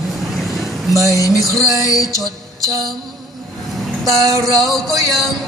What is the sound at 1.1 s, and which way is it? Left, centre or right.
Music, left.